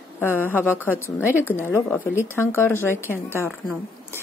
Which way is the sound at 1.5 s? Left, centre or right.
Centre.